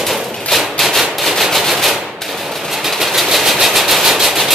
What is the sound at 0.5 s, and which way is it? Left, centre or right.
Rub, centre.